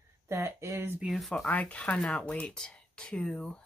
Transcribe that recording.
That is beautiful. I cannot wait to